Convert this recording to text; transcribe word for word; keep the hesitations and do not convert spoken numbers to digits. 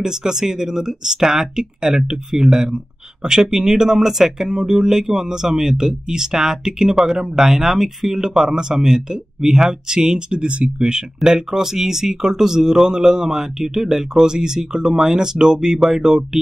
Discuss ചെയ്തിരുന്നത് static electric field ആയിരുന്നു. പക്ഷേ പിന്നീട് നമ്മൾ സെക്കൻഡ് മൊഡ്യൂളിലേക്ക് വന്ന സമയത്ത് ഈ സ്റ്റാറ്റിക്കിന് പകരം ഡൈനാമിക് ഫീൽഡ് പറഞ്ഞ സമയത്ത് we have changed this equation. Del cross E is equal to zero എന്നുള്ളത് മാറ്റിയിട്ട് del cross E is equal to minus doh B by doh T.